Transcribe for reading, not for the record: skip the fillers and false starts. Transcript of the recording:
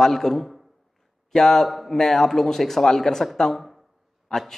करूं? क्या मैं आप लोगों से एक सवाल कर सकता हूं? अच्छा।